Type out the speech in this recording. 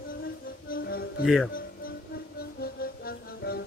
Yeah.